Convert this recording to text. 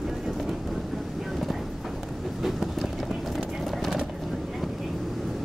協力で放送しております。秩父鉄道からのお知らせです。